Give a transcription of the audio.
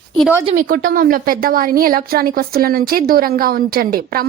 ఈ రోజు మీ కుటుంబంలో పెద్దవారిని ఎలక్ట్రానిక్ వస్తువుల నుంచి దూరంగా ఉంచండి.